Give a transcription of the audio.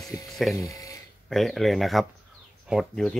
10 เซน เป๊ะเลยนะครับ หดอยู่ที่